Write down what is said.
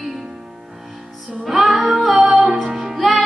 So I won't let